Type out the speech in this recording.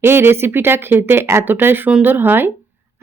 এই রেসিপিটা খেতে এতটাই সুন্দর হয়।